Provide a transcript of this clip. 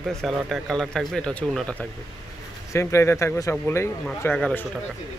সালোয়ারটা এক কালার থাকবে, এটা হচ্ছে উনাটা থাকবে, সেম প্রাইসে থাকবে সবগুলোই, মাত্র 1100 টাকা।